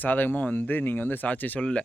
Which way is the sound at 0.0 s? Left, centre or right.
Left.